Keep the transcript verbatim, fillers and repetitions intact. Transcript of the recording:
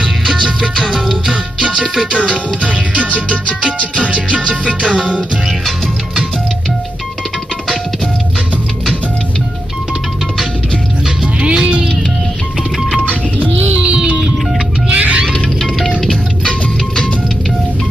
Get your freak on, get your freak on, get your, get your, get your, get your, get your freak on.